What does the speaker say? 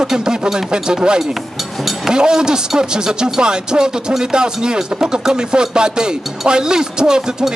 African people invented writing. The oldest scriptures that you find, 12 to 20,000 years, the book of Coming Forth by Day, are at least 12 to 20.